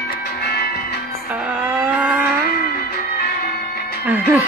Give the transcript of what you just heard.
Ah.